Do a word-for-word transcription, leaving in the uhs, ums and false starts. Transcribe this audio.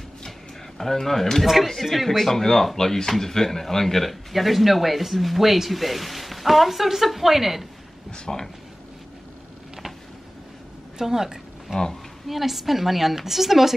I don't know. Every time I see It's gonna, it's gonna be you pick something up, like you seem to fit in it. I don't get it. Yeah, there's no way. This is way too big. Oh, I'm so disappointed. It's fine. Don't look. Oh. Man, I spent money on this. This was the most